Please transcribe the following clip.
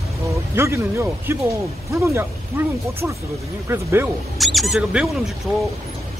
여기는요, 기본 붉은 고추를 쓰거든요. 그래서 매워. 제가 매운 음식.